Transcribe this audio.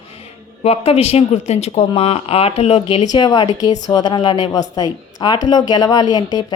ఒక్క విషయం గుర్తుంచుకోమ్మా, ఆటలో గెలిచేవాడికే శోధనలు అనేవి వస్తాయి. ఆటలో గెలవాలి అంటే.